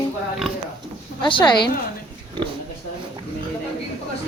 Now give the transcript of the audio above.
Asya, eh.